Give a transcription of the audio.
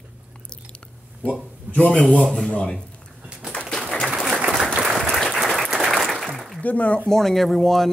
Well, join me in welcoming Ronnie. Good morning, everyone.